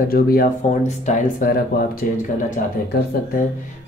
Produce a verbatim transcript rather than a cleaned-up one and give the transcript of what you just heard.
जो भी आप फ़ॉन्ट स्टाइल्स वगैरह को आप चेंज करना चाहते हैं कर सकते हैं।